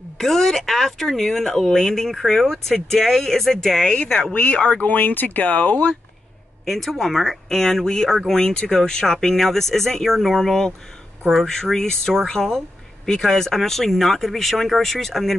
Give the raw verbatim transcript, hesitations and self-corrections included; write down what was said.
Good afternoon, landing crew. Today is a day that we are going to go into Walmart and we are going to go shopping. Now, this isn't your normal grocery store haul because I'm actually not gonna be showing groceries. I'm gonna